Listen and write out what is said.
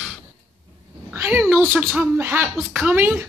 I didn't know Sir Topham Hatt was coming.